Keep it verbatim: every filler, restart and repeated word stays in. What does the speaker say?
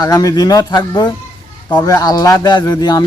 আগামী দিনেও থাকবো। তবে আল্লাহ দেয় যদি আমি।